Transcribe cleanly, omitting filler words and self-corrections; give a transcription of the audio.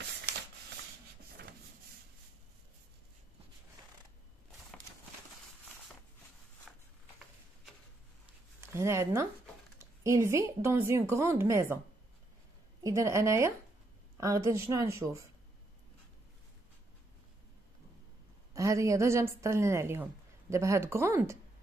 هنا عندنا il vit dans une grande maison. إذا انايا غادي شنو غنشوف؟ هذه هي déjà مسطر لنا عليهم. دابا هاد grande.